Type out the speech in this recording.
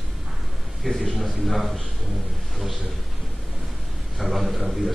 Quiero decir, es una ciudad, pues, como puede ser, salvando traducidas.